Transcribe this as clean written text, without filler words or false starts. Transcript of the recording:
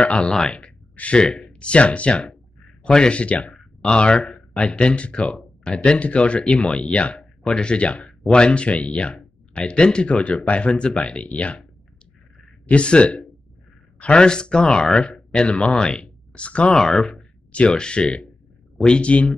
Alike 是相像，或者是讲 are identical，identical 是一模一样，或者是讲完全一样，identical 就是100%的一样。第四，her scarf and mine，scarf 就是围巾。